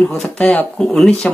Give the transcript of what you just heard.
हो सकता है आपको 19 चम्मच।